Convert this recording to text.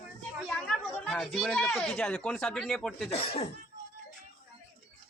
হ্যাঁ, জীবনের লক্ষ্য কি চাই? কোন সাবজেক্ট নিয়ে পড়তে চাও?